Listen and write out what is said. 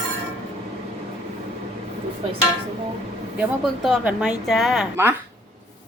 ตุ๋นไป2 ชั่วโมง เดี๋ยวมาเบิ่งต่อกันใหม่จ้า มา